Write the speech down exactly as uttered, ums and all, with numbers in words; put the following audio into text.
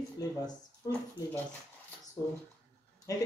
Flavors, fruit flavors. So.